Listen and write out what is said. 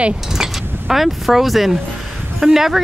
Hey, I'm frozen. I'm never